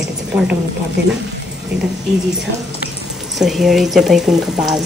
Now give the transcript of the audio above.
चाहिँ पल्टाउनु पर्दैन, एकदम इजी छ। So here is the बैगुनको भाजी।